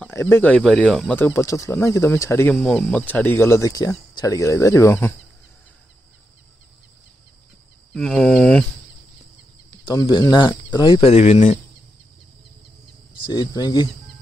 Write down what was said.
ଏବେ କହିପାରିବ। ମୋତେ ପଚାରୁଥିଲ ନା କି ତମେ ଛାଡ଼ିକି ମୋତେ ଛାଡ଼ିକି ଗଲ, ଦେଖିବା ଛାଡ଼ିକି ରହିପାରିବ? ମୁଁ ତମ ବିନା ରହିପାରିବିନି, ସେଇଥିପାଇଁ କି।